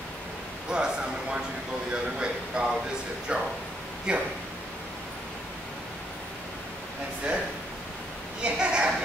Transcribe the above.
Plus, I'm going to want you to go the other way. Follow this hip. Joe. Heel. And sit. Yeah.